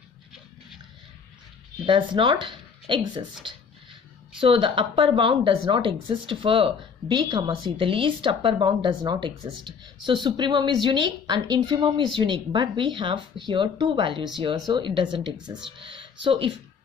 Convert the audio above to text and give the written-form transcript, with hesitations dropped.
Does not exist. So the upper bound does not exist for B comma C. The least upper bound does not exist. So supremum is unique and infimum is unique, but we have here two values here, so it doesn't exist. So if